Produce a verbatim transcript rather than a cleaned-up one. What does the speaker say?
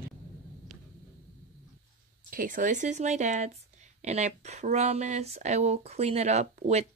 Okay, so this is my dad's, and I promise I will clean it up with